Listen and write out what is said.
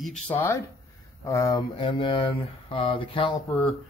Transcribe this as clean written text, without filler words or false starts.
Each side, and then the caliper.